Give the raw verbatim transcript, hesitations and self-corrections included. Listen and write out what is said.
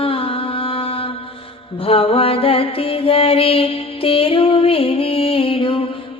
ಭವದ ತಿಗರಿ ತಿರುವಿ ನೀಡು.